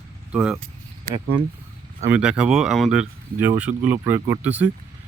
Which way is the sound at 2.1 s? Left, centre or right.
Centre.